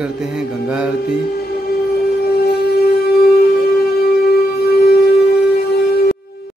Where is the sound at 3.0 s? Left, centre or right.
Left.